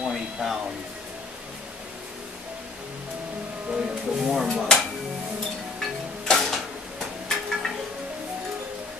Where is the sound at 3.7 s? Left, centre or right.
Centre.